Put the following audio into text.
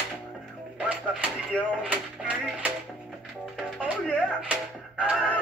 Once I see you on the street, oh yeah.